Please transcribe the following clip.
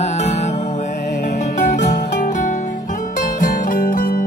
Away.